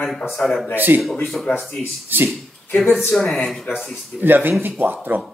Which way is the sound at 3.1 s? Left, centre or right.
Centre.